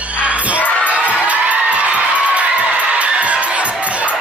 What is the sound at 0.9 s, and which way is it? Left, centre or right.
Crowd, right.